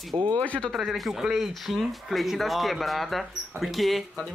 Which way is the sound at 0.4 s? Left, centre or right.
Left.